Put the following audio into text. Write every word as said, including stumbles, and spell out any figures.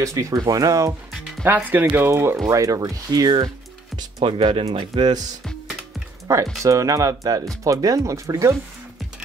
U S B three point oh. That's gonna go right over here. Just plug that in like this. All right, so now that that is plugged in, looks pretty good.